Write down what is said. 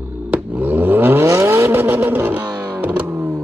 (no speech)